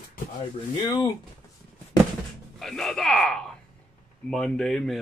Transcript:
I bring you another Monday Meal.